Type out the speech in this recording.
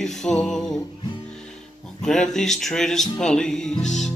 Before. I'll grab these traders' pollies.